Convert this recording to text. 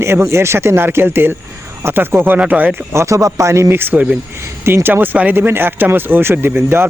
এবং এর সাথে নারকেল তেল অর্থাৎ কোকোনাট অয়েল অথবা পানি মিক্স করবেন। 3 চামচ পানি দেবেন, 1 চামচ ঔষধ দেবেন। দেওয়ার